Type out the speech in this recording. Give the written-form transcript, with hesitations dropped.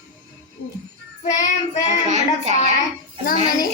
Fam, fam, fam. No money.